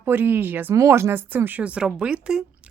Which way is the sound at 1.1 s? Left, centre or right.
Right.